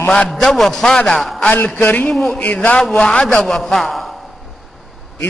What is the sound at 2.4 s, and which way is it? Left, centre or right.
Speech, left.